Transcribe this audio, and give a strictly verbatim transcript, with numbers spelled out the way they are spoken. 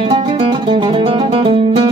(no speech)